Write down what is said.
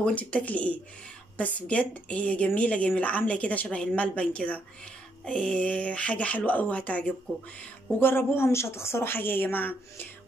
هو انت بتاكلي إيه؟ بس بجد هي جميلة جميلة، عامله كده شبه الملبن كده. حاجة حلوة قوي هتعجبكم، وجربوها مش هتخسروا حاجة يا جماعة.